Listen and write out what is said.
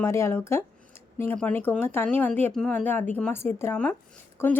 மாதிரி அளவுக்கு நீங்கள் பண்ணிக்கோங்க. தண்ணி வந்து எப்பவுமே வந்து அதிகமாக சேர்த்துறாம கொஞ்சம்.